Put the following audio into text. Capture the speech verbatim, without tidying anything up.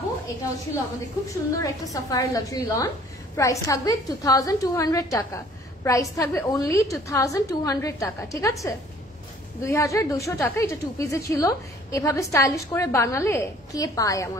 এটাও ছিল আমাদের খুব সুন্দর একটা সাফায়ার luxury loan. Price থাকবে two thousand two hundred টাকা। প্রাইস থাকবে only two thousand two hundred টাকা, ঠিক আছে? দুই হাজার দুশো টাকা। এটা টু পিসে ছিল। এভাবে স্টাইলিশ করে বানালে কে পায় আমাদের।